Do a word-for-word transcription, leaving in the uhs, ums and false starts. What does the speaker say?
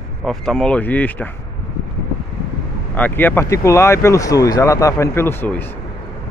Oftalmologista. Aqui é particular e pelo SUS. Ela tá fazendo pelo SUS.